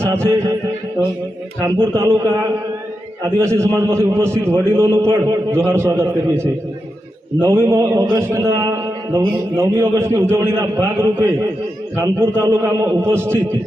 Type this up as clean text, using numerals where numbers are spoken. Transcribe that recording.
સાથે ખાનપુર તાલુકા આદિવાસી સમાજમાંથી ઉપસ્થિત વડીલોનું પણ જોહાર સ્વાગત કરીએ છીએ. 9મી ઓગસ્ટની ઉજવણીના ભાગરૂપે ખાનપુર તાલુકામાં ઉપસ્થિત.